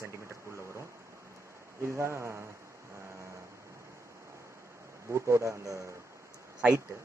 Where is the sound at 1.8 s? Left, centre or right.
Right.